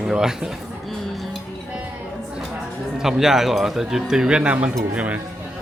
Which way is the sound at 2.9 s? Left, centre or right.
Centre.